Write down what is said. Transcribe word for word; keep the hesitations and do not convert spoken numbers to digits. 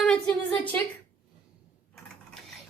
Kronometremiz açık.